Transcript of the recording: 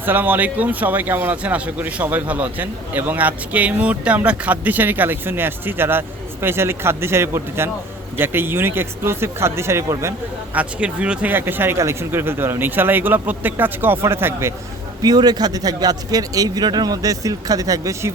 আসসালামু আলাইকুম, সবাই কেমন আছেন? আশা করি সবাই ভালো আছেন। এবং আজকে এই মুহূর্তে আমরা খাদ্য শাড়ি কালেকশন নিয়ে আসছি। যারা স্পেশালি খাদ্য শাড়ি পরতে চান, যে একটা ইউনিক এক্সক্লুসিভ খাদ্য শাড়ি পরবেন, আজকের ভিডিও থেকে একটা শাড়ি কালেকশন করে ফেলতে পারবেন ইনশাআল্লাহ। এগুলো প্রত্যেকটা আজকে অফারে থাকবে, পিওরের খাদ্য থাকবে। আজকের এই ভিডিওটার মধ্যে সিল্ক খাদি থাকবে।